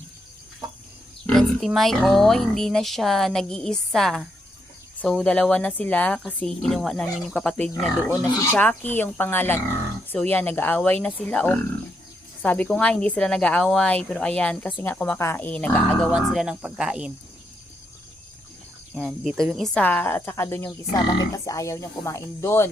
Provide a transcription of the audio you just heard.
Yan si Timay, oh, hindi na siya nag-iisa. So, dalawa na sila kasi kinuha namin yung kapatid niya doon na si Chucky yung pangalan. So, yan, nag-aaway na sila, oh. Sabi ko nga, hindi sila nag-aaway. Pero ayan, kasi nga kumakain, nag-aagawan sila ng pagkain. Yan, dito yung isa, at saka doon yung isa. Bakit kasi ayaw niyang kumain doon?